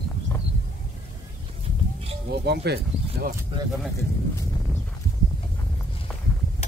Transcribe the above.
वो पंप है देखो स्प्रे करने के।